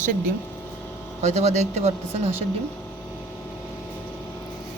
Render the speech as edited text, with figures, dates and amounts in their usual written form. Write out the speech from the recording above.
হাঁসের ডিম, হয়তোবা দেখতে পারতেছেন হাঁসের ডিম।